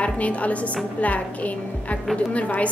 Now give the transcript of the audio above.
Net alles is in plek en ek bedoel die onderwys.